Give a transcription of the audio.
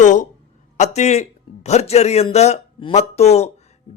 ಅತಿ ಭರ್ಜರಿಯಿಂದ ಮತ್ತು.